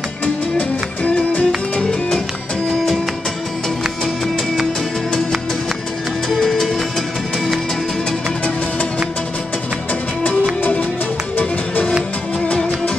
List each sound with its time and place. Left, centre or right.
0.2 s music: left
2.7 s music: centre
6.2 s music: centre
10.6 s music: left
12.4 s music: left